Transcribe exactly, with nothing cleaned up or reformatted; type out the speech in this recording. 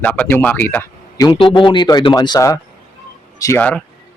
Dapat nyong makita. Yung tubo ho nito ay dumaan sa C R.